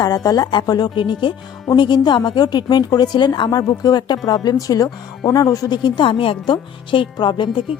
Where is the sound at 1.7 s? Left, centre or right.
Left.